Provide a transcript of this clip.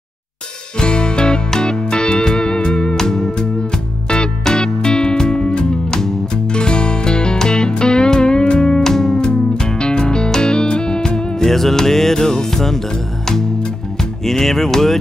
There's a little thunder in every word.